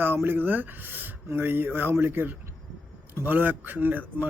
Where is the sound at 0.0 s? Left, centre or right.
Right.